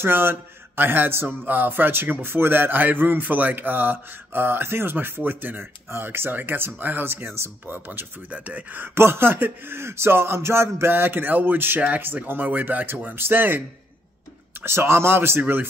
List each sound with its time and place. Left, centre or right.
0.0 s speech: right
8.3 s speech: right
8.9 s speech: right
14.6 s speech: right